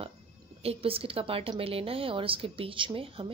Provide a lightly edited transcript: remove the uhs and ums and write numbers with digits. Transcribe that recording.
एक बिस्किट का पार्ट हमें लेना है और उसके बीच में हमें।